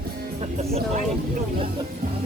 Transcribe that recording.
So,